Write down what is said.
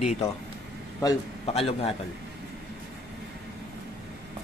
Dito. Tol, pakalog nga tol.